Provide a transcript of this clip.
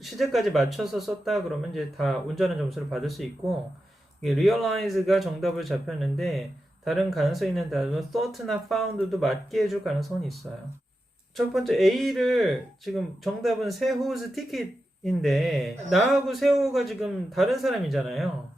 시제까지 맞춰서 썼다 그러면 이제 다 온전한 점수를 받을 수 있고 이게 realize가 정답을 잡혔는데 다른 가능성 있는 단어 thought나 found도 맞게 해줄 가능성이 있어요. 첫 번째 A를 지금 정답은 세호's ticket인데 나하고 세호가 지금 다른 사람이잖아요.